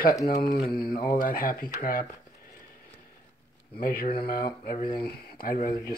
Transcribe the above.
Cutting them and all that happy crap, measuring them out, everything. I'd rather just